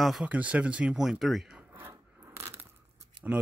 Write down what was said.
Fucking 17.3. I know.